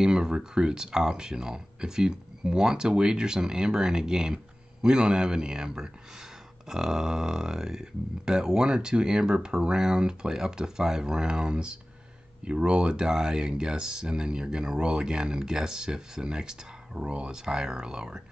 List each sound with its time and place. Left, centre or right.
0.0 s a man's voice: centre